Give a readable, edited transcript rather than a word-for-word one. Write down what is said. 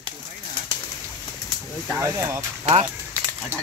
Trời hả?